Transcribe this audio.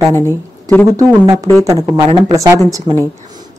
ఉంటానని, తిరుగుతూ ఉన్నప్పుడే తనకు మరణం ప్రసాదించమని.